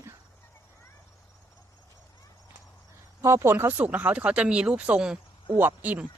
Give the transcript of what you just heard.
พอผลเขาสุกนะคะเขาจะมีรูปทรงอวบอิ่ม